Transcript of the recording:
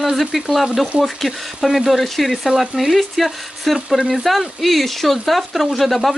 Запекла в духовке помидоры черри, салатные листья, сыр пармезан. И еще завтра уже добавлю.